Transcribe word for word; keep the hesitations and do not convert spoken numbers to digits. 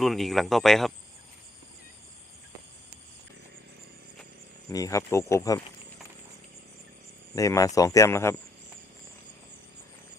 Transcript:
รุ่นอีกหลังต่อไปครับ นี่ครับตัวกบครับ ได้มาสองแต้มแล้วครับ